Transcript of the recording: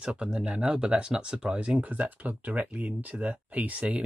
Up on the Nano, but that's not surprising because that's plugged directly into the PC.